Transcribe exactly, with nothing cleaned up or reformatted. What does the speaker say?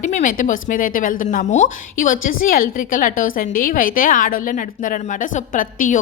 మేమైతే బస్సు మీద అయితే వెళ్తున్నాము. ఇవి వచ్చేసి ఎలక్ట్రికల్ ఆటోస్ అండి. ఇవైతే ఆడోళ్ళే నడుపుతున్నారు అనమాట. సో ప్రతి.